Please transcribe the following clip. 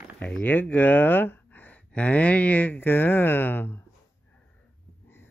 There you go. There you go.